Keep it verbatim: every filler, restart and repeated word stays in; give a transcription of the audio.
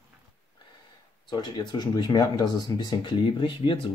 Solltet ihr zwischendurch merken, dass es ein bisschen klebrig wird, so